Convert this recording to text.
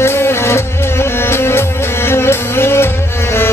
(no speech)